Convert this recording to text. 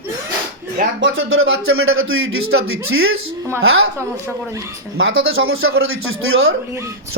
এক বছর ধরে বাচ্চা মেয়েটাকে তুই ডিস্টার্ব দিচ্ছিস, হ্যাঁ? সমস্যা করে দিচ্ছে। মাথাতে সমস্যা করে দিচ্ছিস তুই ওর। গুলিয়ে দিচ্ছে।